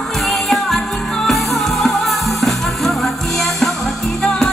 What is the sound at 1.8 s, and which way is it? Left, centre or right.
Music, centre.